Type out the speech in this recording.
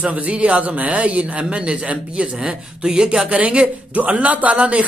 वजीर आजम है, ये MNAs MPs हैं, तो ये क्या करेंगे, जो अल्लाह ताला ने।